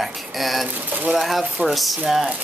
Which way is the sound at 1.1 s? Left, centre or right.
Centre.